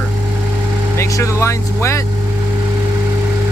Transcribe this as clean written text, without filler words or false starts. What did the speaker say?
Make sure the line's wet.